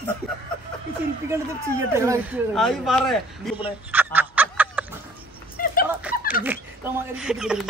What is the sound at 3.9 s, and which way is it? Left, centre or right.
Fowl, centre.